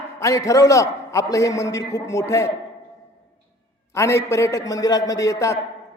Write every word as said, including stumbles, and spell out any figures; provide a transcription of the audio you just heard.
आणि ठरवलं, आपलं हे मंदिर खूप मोठं आहे, अनेक पर्यटक मंदिरामध्ये येतात.